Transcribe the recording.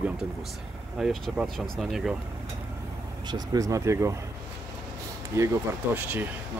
Ten wóz. A jeszcze patrząc na niego przez pryzmat jego wartości, no.